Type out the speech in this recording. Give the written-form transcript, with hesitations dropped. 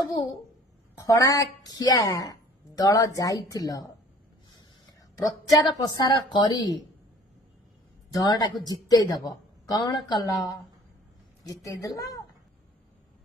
ସବୁ ଖଡ଼ା ଖିଆ ଦଳ ଯାଇଥିଲ, ପ୍ରଚାର ପ୍ରସାର କରି ଦଳଟାକୁ ଜିତେଇ ଦବ, କଣ କଲ? ଜିତେଇ ଦେଲ?